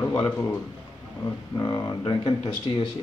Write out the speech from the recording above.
వాళ్ళకు drunk and test చేసి.